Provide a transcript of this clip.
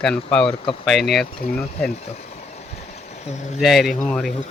Power કપાય ને earthing ન થાય ને તો જાય રે હું રે.